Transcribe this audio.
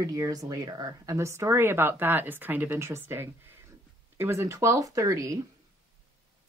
Years later. And the story about that is kind of interesting. It was in 1230.